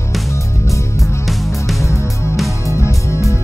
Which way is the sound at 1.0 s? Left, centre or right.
Centre.